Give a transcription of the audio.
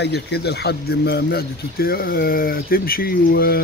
حاجة كده لحد ما معدته تمشي.